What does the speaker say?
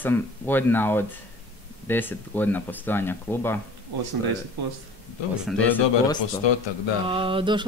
8 godina od 10 godina postojanja kluba. 80%. Dobro, to je dobar postotak, da. Došla.